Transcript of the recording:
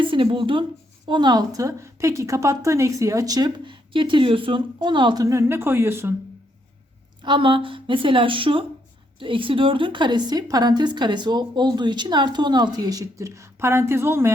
Karesini buldun 16. Peki kapattığın eksiği açıp getiriyorsun, 16'nın önüne koyuyorsun. Ama mesela şu eksi 4'ün karesi parantez karesi olduğu için artı 16'ya eşittir. Parantez olmayan